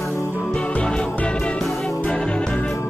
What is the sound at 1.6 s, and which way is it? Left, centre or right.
Music, centre.